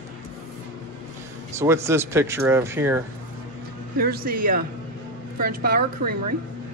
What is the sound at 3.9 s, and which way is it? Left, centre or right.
A woman's voice, right.